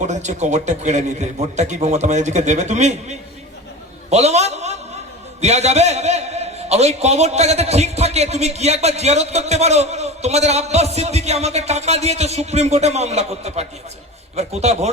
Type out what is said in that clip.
করে দিচ্ছে কবরটা কেড়ে নিতে। ভোটটা কি মমতা ব্যানার্জিকে দেবে তুমি? বলো মা, দেওয়া যাবে? আর ওই কবরটা যাতে ঠিক থাকে, তুমি গিয়ে একবার জিয়ারত করতে পারো। তোমাদের আব্বাস সিদ্দিকী আমাকে টাকা দিয়েছে, সুপ্রিম কোর্টে মামলা করতে পাঠিয়েছে। এবার কোথায় ভোট?